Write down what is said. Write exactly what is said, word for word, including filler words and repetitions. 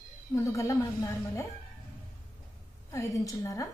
ముందు గల్లా మనకు నార్మలే ఐదు ఇంచులన్నర.